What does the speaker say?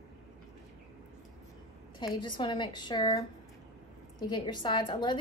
Okay, you just want to make sure you get your sides. I love